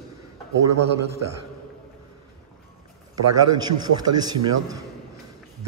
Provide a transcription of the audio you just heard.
ou levantamento terra, para garantir o fortalecimento.